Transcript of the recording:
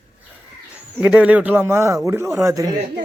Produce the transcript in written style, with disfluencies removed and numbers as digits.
இங்கிட்டே வெளியே விட்டுலாமா? வீட்டுக்குள்ள வராது திரும்பி.